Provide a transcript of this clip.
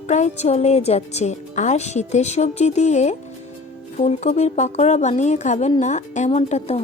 প্রায় চলে যাচ্ছে, আর শীতের সবজি দিয়ে ফুলকপির পাকোড়া বানিয়ে খাবেন না এমনটা তো।